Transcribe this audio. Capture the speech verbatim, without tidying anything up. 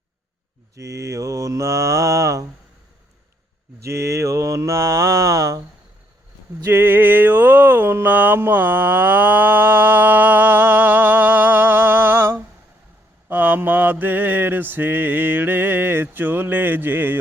যেও না, যেও না, যেও না মা, আমাদের ছেড়ে চলে যেও।